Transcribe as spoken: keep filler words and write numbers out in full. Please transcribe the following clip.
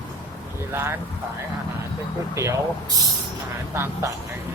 มีร้านขายอาหารเป็นก๋วยเตี๋ยว อาหารตามสั่งอะไรอย่างเงี้ย